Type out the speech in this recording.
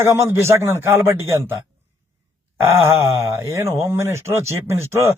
ತಗೊಂಬಂದು ಬಿಸಾಕ್ ನನ್ನ ಕಾಲ್ ಬಡ್ಡಿಗೆ ಅಂತ. ಆಹಾ, ಏನು home minister, chief minister.